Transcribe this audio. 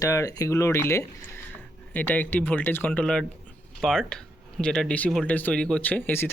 এগুলো রিলে, এটা একটি voltage controller part, যেটা ডিসি ভোল্টেজ তৈরি করছে এসি।